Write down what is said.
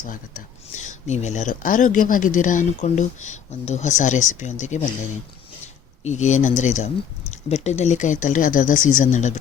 ಸ್ವಾಗತ. ನೀವೆಲ್ಲರೂ ಆರೋಗ್ಯವಾಗಿದ್ದೀರಾ ಅಂದ್ಕೊಂಡು ಒಂದು ಹೊಸ ರೆಸಿಪಿಯೊಂದಿಗೆ ಬಂದೇನೆ. ಈಗ ಏನಂದ್ರೆ, ಇದು ಬೆಟ್ಟದ ನೆಲ್ಲಿಕಾಯಿ ಐತಲ್ರಿ, ಅದರದ ಸೀಸನ್ ನಡೆದು.